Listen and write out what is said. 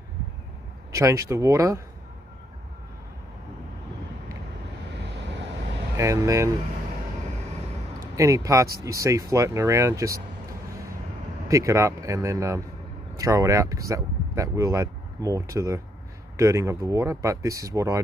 Change the water, and then any parts that you see floating around, just pick it up and then throw it out, because that will add more to the dirtying of the water. But this is what I